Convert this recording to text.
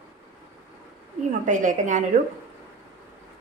ഈ മുട്ടയിലേക്ക് ഞാനൊരു